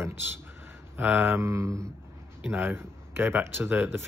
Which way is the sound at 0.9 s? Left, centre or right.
Right.